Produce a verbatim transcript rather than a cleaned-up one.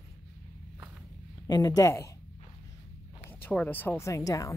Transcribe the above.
In a day. Tore this whole thing down.